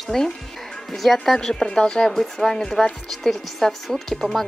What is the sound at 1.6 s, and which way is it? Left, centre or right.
Speech, left.